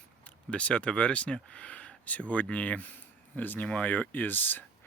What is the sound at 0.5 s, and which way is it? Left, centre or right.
Speech, left.